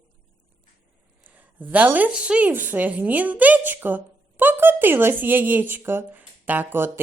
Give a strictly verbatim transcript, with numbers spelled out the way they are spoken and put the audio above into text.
Залишивши гніздечко, покотилось яєчко та коти.